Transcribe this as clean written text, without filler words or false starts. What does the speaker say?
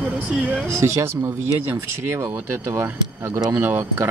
Сейчас мы въедем в чрево вот этого огромного